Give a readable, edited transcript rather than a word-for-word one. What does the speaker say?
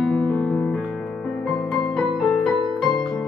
(no speech)